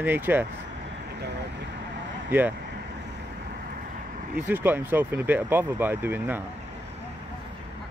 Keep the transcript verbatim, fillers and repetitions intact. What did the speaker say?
N H S? Indirectly. Yeah. He's just got himself in a bit of bother by doing that.